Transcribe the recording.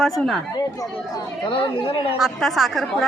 सुना आत्ता साखरपुडा.